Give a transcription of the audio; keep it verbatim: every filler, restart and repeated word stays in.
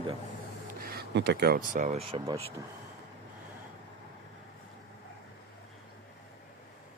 Ну, таке от селище, бачите.